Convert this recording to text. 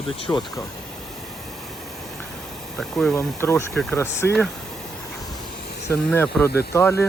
Буде чітко. Такої вам трошки краси. Це не про деталі.